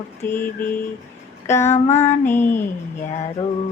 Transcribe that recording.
పృథివీ కమనీయ.